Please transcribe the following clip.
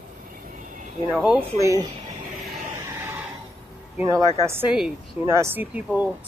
You know, hopefully, you know, like I say, you know, I see people